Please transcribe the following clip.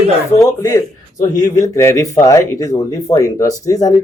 So please, so he will clarify it is only for industries and.